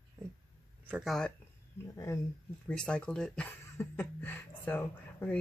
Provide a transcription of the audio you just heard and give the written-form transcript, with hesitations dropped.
I forgot and recycled it. So we're going to